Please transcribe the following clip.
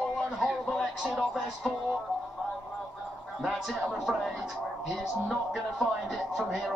One horrible exit off S4. That's it, I'm afraid. He is not going to find it from here.